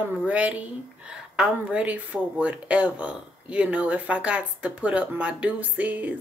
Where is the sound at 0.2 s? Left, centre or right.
Centre.